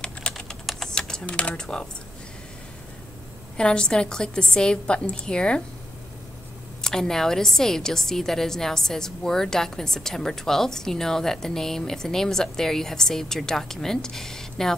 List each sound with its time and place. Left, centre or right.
0.7 s typing: centre
0.9 s speech: centre
3.5 s a woman's voice: centre
6.8 s a woman's voice: centre